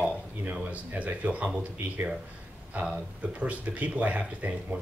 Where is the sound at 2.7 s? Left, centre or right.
Right.